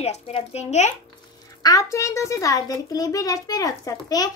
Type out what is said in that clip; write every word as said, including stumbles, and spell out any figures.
Rest पे रख देंगे। आप चाहें तो इसे ज़्यादा देर के लिए भी रेस्ट पे रख सकते हैं।